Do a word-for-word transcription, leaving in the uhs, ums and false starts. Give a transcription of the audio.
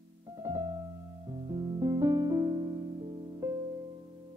(no speech)